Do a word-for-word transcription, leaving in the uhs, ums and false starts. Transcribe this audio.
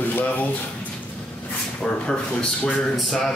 Leveled or perfectly square inside.